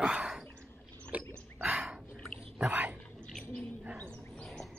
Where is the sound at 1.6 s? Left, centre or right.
Centre.